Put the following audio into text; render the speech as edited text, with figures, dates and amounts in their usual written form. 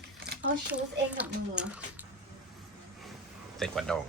เขา choose เองกับมือ แตงกวาดอง